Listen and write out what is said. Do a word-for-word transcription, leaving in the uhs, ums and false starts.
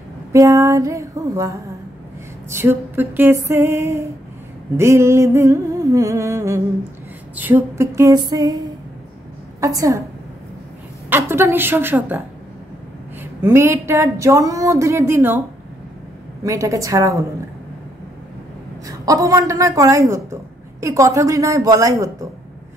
প্যার হুয়া ছুপকে সে দিল দিল ছুপকে সে। আচ্ছা, এতটা নৃশংসতা, মেয়েটার জন্মদিনের দিনও মেয়েটাকে ছাড়া হলো না। অপমানটা নয় করাই হতো, এই কথাগুলি নয় বলাই হতো।